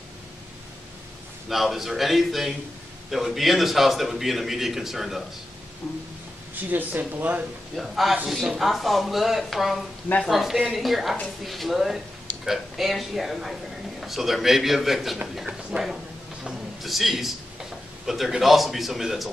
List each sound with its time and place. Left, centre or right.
1.5 s a man's voice: centre
6.5 s speech: right
7.7 s a man's voice: centre